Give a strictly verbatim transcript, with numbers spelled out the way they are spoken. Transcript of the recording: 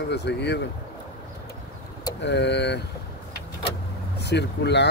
De seguir eh, circulando.